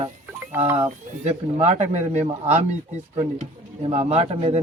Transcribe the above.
చెప్పిన మాట మీద మేము హామీ తీసుకొని మేము ఆ మాట మీద.